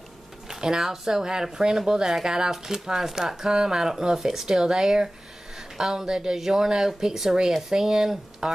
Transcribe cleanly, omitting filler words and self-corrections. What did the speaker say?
And I also had a printable that I got off coupons.com. I don't know if it's still there. On the DiGiorno Pizzeria Thin.